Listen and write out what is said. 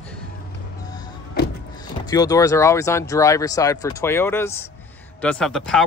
Fuel doors are always on driver's side for Toyotas. Does have the power.